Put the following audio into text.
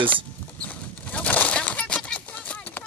Nope. I don't care about that drop.